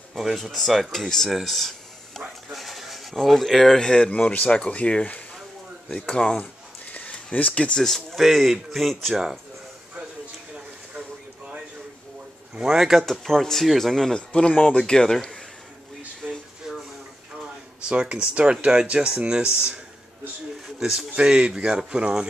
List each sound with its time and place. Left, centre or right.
0.1 s speech: centre; by 5.2 s left
5.9 s speech: centre
6.9 s a sound: left
7.3 s speech: left
7.8 s speech: centre
12.5 s speech: centre
13.0 s speech: centre
14.1 s speech: centre
16.3 s a sound: centre
17.8 s speech: right
21.1 s speech: centre